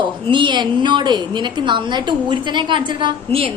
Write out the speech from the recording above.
നീ എന്നോട് നിനക്ക് നന്നായിട്ട് ഊരിത്തന്നെ കാണിച്ചിട്ടാ. നീ.